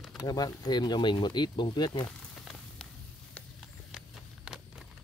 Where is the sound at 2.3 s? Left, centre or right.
Centre.